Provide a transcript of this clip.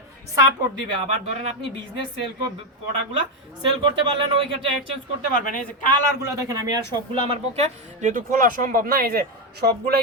Support দিবে। আবার ধরেন আপনি বিজনেস সেল প্রোডাক্টগুলো সেল করতে পারলেন, ওই ক্ষেত্রে এক্সচেঞ্জ করতে পারবেন। এই যে কালারগুলো দেখেন, আমি আর সবগুলো আমার পক্ষে যেহেতু খোলা সম্ভব না, এই যে সবগুলো।